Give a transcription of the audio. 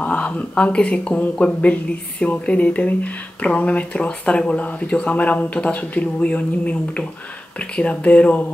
Anche se comunque è bellissimo, credetemi, però non mi metterò a stare con la videocamera puntata su di lui ogni minuto, perché davvero.